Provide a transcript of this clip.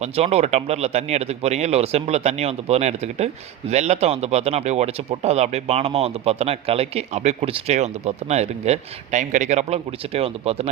கொஞ்சோண்டு ஒரு டம்ளரில் தண்ணி எடுத்துக்க போகிறீங்க, இல்லை ஒரு செம்பில் தண்ணியை வந்து பார்த்தோன்னா எடுத்துக்கிட்டு வெல்லத்தை வந்து பார்த்தோன்னா அப்படியே உடச்சி போட்டு அதை அப்படியே பானமாக வந்து பார்த்தோன்னா கலக்கி அப்படியே குடிச்சிட்டே வந்து பார்த்தோன்னா இருங்க. டைம் கிடைக்கிறப்பெல்லாம் குடிச்சிட்டே வந்து பார்த்தோன்னா.